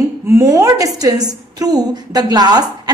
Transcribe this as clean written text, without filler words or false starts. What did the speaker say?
More distance through the glass.